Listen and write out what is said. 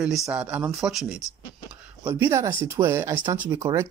Really sad and unfortunate. Well, be that as it were, I stand to be corrected.